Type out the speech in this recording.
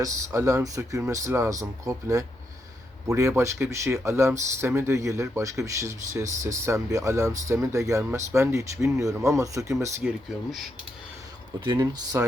Alarm sökülmesi lazım komple. Buraya başka bir şey, alarm sistemi de gelir. Başka bir şey, sistem, bir alarm sistemi de gelmez. Ben de hiç bilmiyorum ama sökülmesi gerekiyormuş. Otelin sahibi.